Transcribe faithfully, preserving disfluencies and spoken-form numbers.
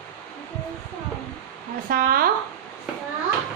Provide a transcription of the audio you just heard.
Họ só. Só.